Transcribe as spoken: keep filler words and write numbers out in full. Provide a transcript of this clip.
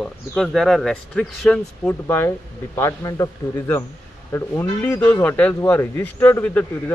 Because there are restrictions put by Department of Tourism that only those hotels who are registered with the tourism.